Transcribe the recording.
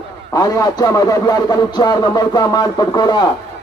आणि आजच्या मैदानात या ठिकाणी 4 नंबरचा मान पटकवला.